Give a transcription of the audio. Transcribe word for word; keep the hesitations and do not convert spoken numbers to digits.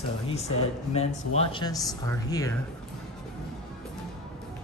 So he said men's watches are here.